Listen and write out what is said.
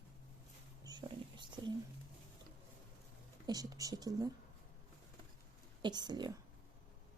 Şöyle göstereyim. Eşit bir şekilde eksiliyor.